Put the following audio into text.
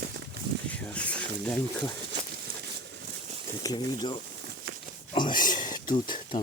Зараз швиденько. Таке відео. Ось тут там.